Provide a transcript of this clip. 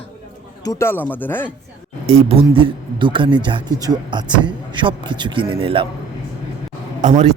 Total আমাদের। হ্যাঁ, এই বন্দির দোকানে যা কিছু আছে সব কিছু কিনে নিলাম। আমার।